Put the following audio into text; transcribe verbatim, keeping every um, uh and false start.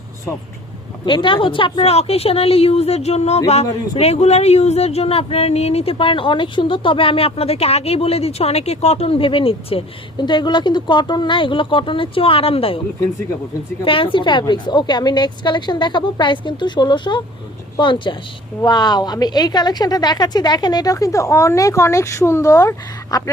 Soft. এটা হচ্ছে আপনারা অকেশনালি ইউজের জন্য বা Regular use করতে রেগুলার ইউজের জন্য আপনারা নিয়ে নিতে পারেন, অনেক সুন্দর। তবে আমি আপনাদেরকে আগেই বলে দিচ্ছি, অনেকে কটন ভেবে নিচ্ছে, কিন্তু এগুলো কিন্তু কটন না, এগুলো কটনের চেয়েও আরামদায়ক। ফেন্সি কাপড়, ফেন্সি কাপড়। Fancy fabrics. ওকে, আমি নেক্সট কালেকশন দেখাবো। প্রাইস কিন্তু ষোলোশো পঞ্চাশ। ওয়াও, আমি এই কালেকশনটা দেখাচ্ছি, দেখেন এটাও কিন্তু অনেক অনেক সুন্দর। আপনার।